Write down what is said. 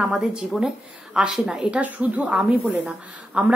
আমাদের জীবনে আসে না। এটা শুধু আমি বলে না, আমরা।